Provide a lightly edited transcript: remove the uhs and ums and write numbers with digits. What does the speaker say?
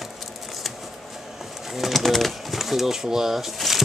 And save those for last.